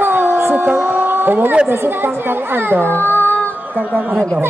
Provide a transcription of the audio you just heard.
是刚我们问的是刚刚按的哦，刚刚按的哦。